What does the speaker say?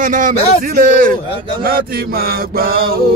Na merci le, akama ti ma gba o.